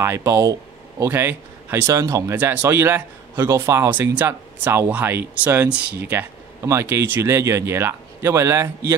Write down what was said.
排布，OK 係相同嘅啫，所以咧佢個化學性質就係相似嘅。咁啊，記住呢一樣嘢啦，因為咧呢一